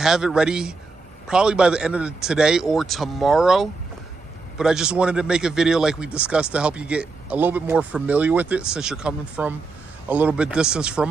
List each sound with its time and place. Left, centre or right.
0.0 s speech: centre